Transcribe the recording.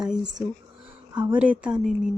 Lines. ಅವರೇ ತಾನೇ.